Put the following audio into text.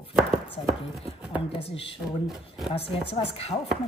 Hochzeit geht. Und das ist schon was wert. Sowas kauft man.